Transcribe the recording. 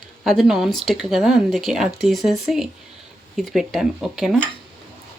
అది non stick కదా, అందుకే అది తీసేసి ఇది పెట్టాను. ఓకేనా?